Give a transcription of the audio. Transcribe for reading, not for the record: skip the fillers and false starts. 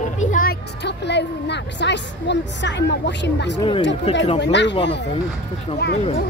It'd be like to topple over in that, because I once sat in my washing basket and toppled over in that. Picking up blue one, I think. Picking up blue one.